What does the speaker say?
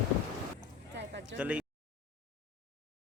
চার পাঁচজন। তাহলে।